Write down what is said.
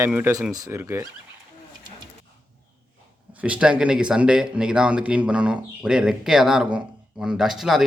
Mutations இருக்குது. Fish tank இன்றைக்கி Sunday, இன்றைக்கி தான் வந்து க்ளீன் பண்ணணும். ஒரே ரெக்கையாக தான் இருக்கும். ஒன் டஸ்ட்லாம்.